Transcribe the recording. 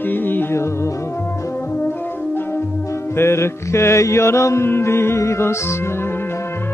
Io, perché io non vivo se.